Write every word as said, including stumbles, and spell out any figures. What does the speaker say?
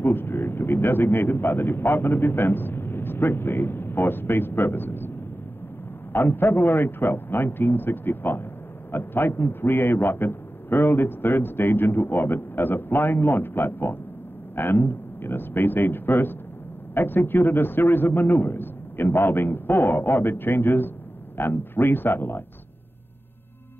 Booster to be designated by the Department of Defense strictly for space purposes. On February twelfth, nineteen sixty-five, a Titan three A rocket hurled its third stage into orbit as a flying launch platform and, in a space-age first, executed a series of maneuvers involving four orbit changes and three satellites.